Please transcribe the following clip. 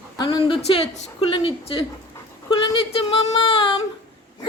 আনন্দ ছেচ খুলে নিচ্ছে, খুলে নিচ্ছে মামাম।